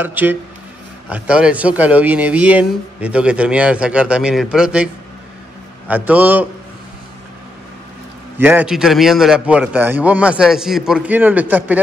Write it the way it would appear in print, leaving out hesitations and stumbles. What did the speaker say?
Parche. Hasta ahora el zócalo viene bien. Le tengo que terminar de sacar también el Protec a todo. Y ahora estoy terminando la puerta. Y vos me vas a decir, ¿por qué no lo estás pelando?